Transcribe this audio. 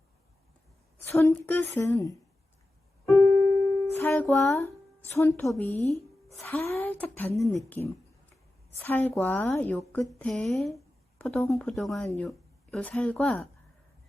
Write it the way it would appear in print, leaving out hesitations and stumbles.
손끝은 살과 손톱이 살짝 닿는 느낌. 살과 요 끝에 포동포동한 요 살과.